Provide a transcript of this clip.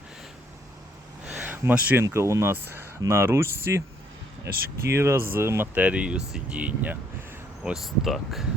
Машинка у нас на ручці, шкіра з матерією сидіння. Ось так.